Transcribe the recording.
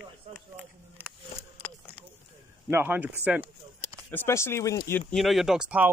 No, 100%. Especially when you know your dog's power.